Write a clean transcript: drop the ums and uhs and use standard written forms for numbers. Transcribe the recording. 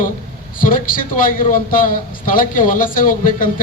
ಸುರಕ್ಷಿತವಾಗಿರುವಂಥ ಸ್ಥಳಕ್ಕೆ ವಲಸೆ ಹೋಗ್ಬೇಕಂತ.